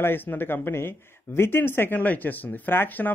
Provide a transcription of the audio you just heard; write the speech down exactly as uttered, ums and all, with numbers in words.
ఎలా ఇస్తుందంటే company with in సెకండ్లో ఇచ్చేస్తుంది, ఫ్రాక్షన్ ఆఫ్.